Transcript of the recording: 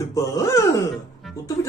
එපා. උත්ත.